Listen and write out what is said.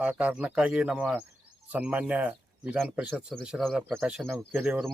ಆ ಕಾರಣಕ್ಕಾಗಿ ನಮ್ಮ ಸನ್ಮಾನ್ಯ ವಿಧಾನ ಪರಿಷತ್ ಸದಸ್ಯರಾದ ಪ್ರಕಾಶನ ಹುಕ್ಕೇರಿಯವರು.